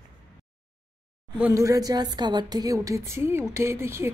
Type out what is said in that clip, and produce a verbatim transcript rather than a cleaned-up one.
বন্ধুরা, জাস্ট খাবার থেকে উঠেছি, উঠেই দেখি।